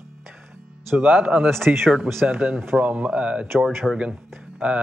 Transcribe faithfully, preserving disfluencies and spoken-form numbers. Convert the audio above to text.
So that and this t-shirt was sent in from uh, George Hergan. Uh,